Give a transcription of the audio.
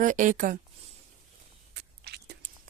1।